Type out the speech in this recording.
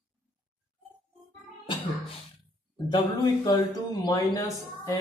W equal to minus